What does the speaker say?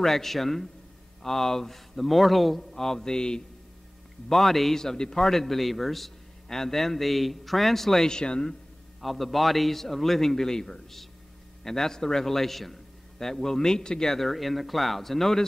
Resurrection of the mortal, of the bodies of departed believers, and then the translation of the bodies of living believers. And that's the revelation that will meet together in the clouds. And notice